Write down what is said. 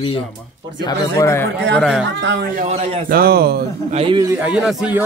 Ah, pero por allá, por allá. No, ahí viví, ahí nací yo.